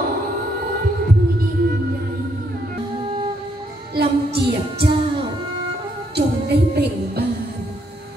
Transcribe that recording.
ผู้ยิ่งใหญ่ ลำเจียกเจ้า จงได้เบ่งบาน